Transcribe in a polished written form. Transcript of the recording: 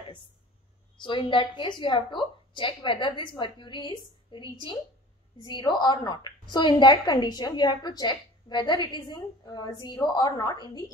So in that case you have to check whether this mercury is reaching 0 or not. So in that condition you have to check whether it is in 0 or not in the